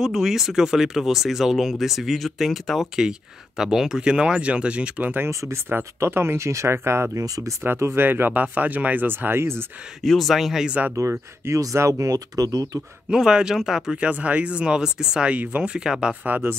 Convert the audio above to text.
Tudo isso que eu falei para vocês ao longo desse vídeo tem que estar ok, tá bom? Porque não adianta a gente plantar em um substrato totalmente encharcado, em um substrato velho, abafar demais as raízes e usar enraizador e usar algum outro produto, não vai adiantar, porque as raízes novas que sair vão ficar abafadas,